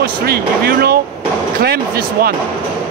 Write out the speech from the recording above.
Three, if you know, clamp this one.